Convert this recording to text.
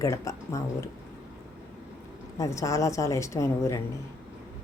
గడప మా ఊరు. నాకు చాలా చాలా ఇష్టమైన ఊరండి.